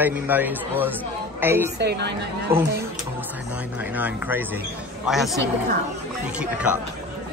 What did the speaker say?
Amy Mo's was 8. Also 9.99. I think. Also 9.99. Crazy. I have some. You keep the cup. You keep the cup.